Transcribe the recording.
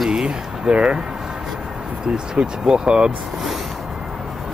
There, these switchable hubs.